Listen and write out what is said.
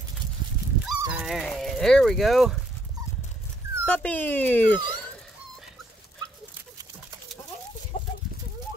Alright, here we go. Puppies!